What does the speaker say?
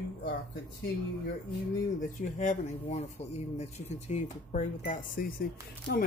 You continue your evening, that you're having a wonderful evening, that you continue to pray without ceasing, no matter.